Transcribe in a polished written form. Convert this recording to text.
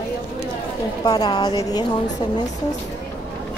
Es para de 10 a 11 meses.